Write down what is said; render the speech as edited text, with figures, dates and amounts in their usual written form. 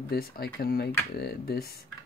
This I can make this.